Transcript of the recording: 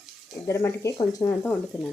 ఇద్దరు మటుకే కొంచెం అంతా వండుతున్నాను.